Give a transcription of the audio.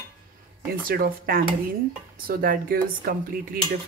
instead of tamarind. So that gives completely different.